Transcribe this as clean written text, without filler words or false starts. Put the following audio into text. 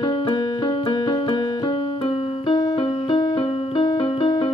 (no speech)